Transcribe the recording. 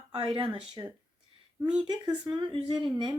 Ayran aşı. Mide kısmının üzerine.